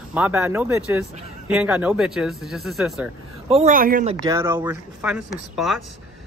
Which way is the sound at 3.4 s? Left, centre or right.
Right.